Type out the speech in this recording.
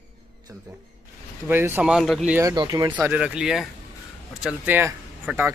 चलते हैं। तो भाई सामान रख लिया है, डॉक्यूमेंट सारे रख लिए हैं और चलते हैं फटाक।